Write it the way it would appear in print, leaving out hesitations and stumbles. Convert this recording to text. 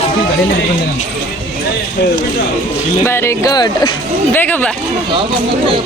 Very good, ಬೇಗ ಬಾ.